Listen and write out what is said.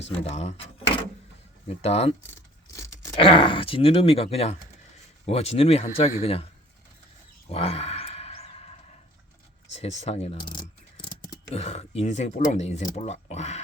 있습니다. 일단 지느러미가 그냥 와, 지느러미 한 짝이 그냥 와, 세상에나. 인생 볼락입니다. 인생 볼락. 와.